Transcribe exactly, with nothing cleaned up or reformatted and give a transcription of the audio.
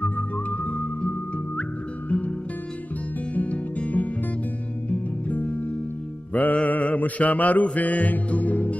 Vamos chamar o vento.